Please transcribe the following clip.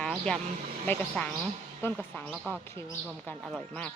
ยำใบกระสัง ต้นกระสังแล้วก็คิวรวมกันอร่อยมาก